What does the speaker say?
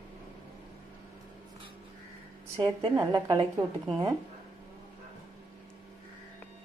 சேர்த்து நல்லா கலக்கி விட்டுக்குங்க.